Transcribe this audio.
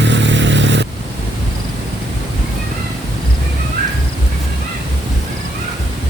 (no speech)